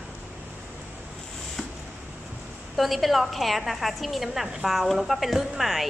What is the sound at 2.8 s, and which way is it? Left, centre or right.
A woman's voice, centre.